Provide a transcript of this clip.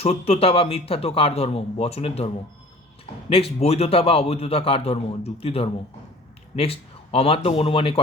সত্যতা বা মিথ্যাত্ব কার ধর্ম? বচনের ধর্ম। নেক্সট, বৈধতা বা অবৈধতা কার ধর্ম? যুক্তি ধর্ম। নেক্সট, অমাধ্যম অনুমানে।